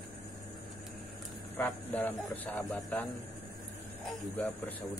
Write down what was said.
Erat dalam persahabatan juga persaudaraan.